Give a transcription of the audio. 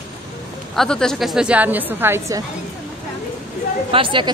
A to też jakaś lodziarnia, słuchajcie. Patrzcie, jaka